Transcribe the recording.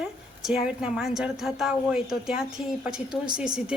જે આવી રીતના માંજર થતા હોય તો ત્યાંથી પછી તુલસી સીધે.